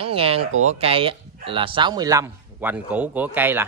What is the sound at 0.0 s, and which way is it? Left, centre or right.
Speech, centre.